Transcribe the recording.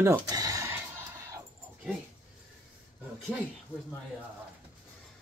No. Okay. Okay. Where's my?